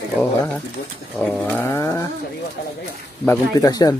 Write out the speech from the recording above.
Oh, ha. Oh, ha. Bagong pitas yan.